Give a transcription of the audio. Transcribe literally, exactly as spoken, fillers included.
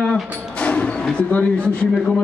My si tady vyslyšíme.